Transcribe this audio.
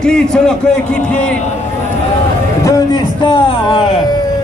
Sur leur coéquipier, deux des stars.